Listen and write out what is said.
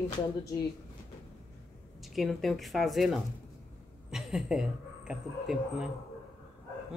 Brincando de quem não tem o que fazer, não. Fica todo tempo, né?